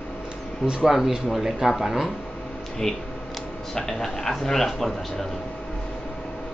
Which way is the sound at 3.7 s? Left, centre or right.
Centre.